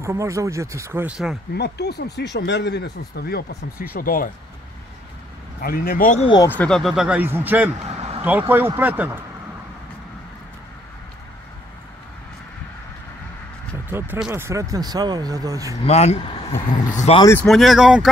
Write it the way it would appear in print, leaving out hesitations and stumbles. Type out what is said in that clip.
Ako možda uđete, s koje strane? Ma tu sam sišao, merdevine sam stavio pa sam sišao dole. Ali ne mogu uopšte da ga izvučem. Toliko je upleteno. Pa to treba Sreten Sava da dođe. Ma, zvali smo njega, on